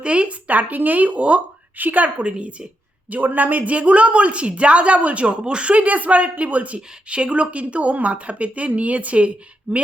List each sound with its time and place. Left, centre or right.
0.0 s speech: right
1.8 s a woman's voice: right
2.2 s speech: right
3.1 s speech: right